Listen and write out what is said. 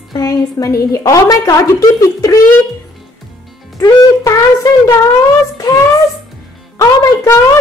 Thanks money in here. Oh my God, you give me $3,000 cash. Oh my God.